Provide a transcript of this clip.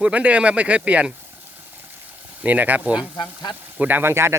พูดเหมือนเดิมอะไม่เคยเปลี่ยน นี่นะครับผม ฟังชัด พูดดังฟังชัดนะ